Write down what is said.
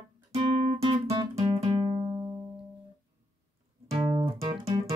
(no speech)